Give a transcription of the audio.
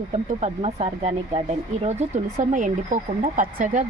Welcome to Padma's organic garden. ఈరోజు తులసమ్మ ఎండిపోకుండా పచ్చగా